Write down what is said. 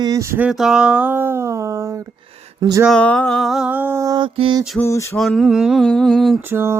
সে তার যা কিছু সঞ্চয়।